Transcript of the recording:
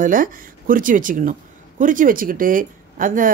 அதில் குறித்து வச்சுக்கணும். குறித்து வச்சுக்கிட்டு அந்த